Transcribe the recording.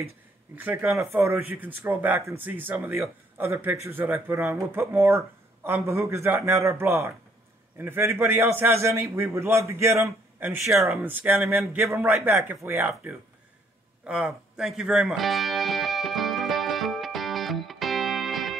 You can click on the photos. You can scroll back and see some of the other pictures that I put on. We'll put more on bahukas.net, our blog. And if anybody else has any, we would love to get them and share them and scan them in, give them right back if we have to. Thank you very much.